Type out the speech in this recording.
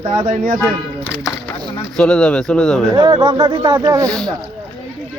তাড়াতাড়ি নিয়ে আসেন। চলে যাবে, চলে যাবে। গঙ্গা দি তাড়াতাড়ি।